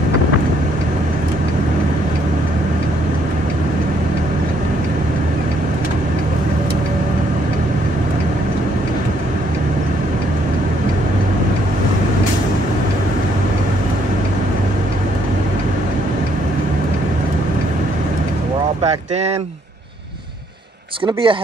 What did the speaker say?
So we're all backed in. It's going to be a